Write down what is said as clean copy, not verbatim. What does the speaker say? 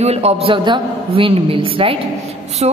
You will observe the windmills, right? So.